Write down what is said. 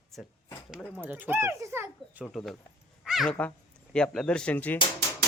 चल चलो माझ्या छोटो छोटो दादा. हो का, हे आपल्या दर्शनची.